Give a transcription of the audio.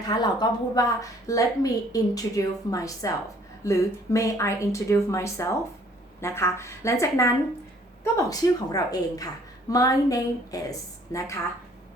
คะเราก็พูดว่า "Let me introduce myself" หรือ "May I introduce myself?" นะคะ หลังจากนั้นก็บอกชื่อของเราเองค่ะ My name is นะคะ